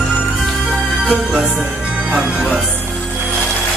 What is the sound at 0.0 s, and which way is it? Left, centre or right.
Music, centre.